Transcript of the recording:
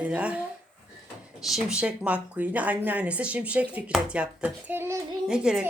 Şimşek McQueen'i anneannesi Şimşek Fikret yaptı. Ne gerek?